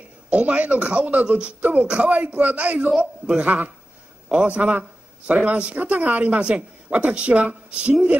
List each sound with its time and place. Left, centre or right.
0.3 s a man's voice: right